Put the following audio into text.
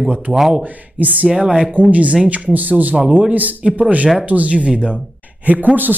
Atual e se ela é condizente com seus valores e projetos de vida. Recursos.